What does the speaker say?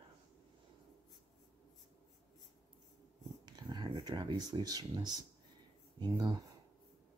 Kind of hard to draw these leaves from this angle.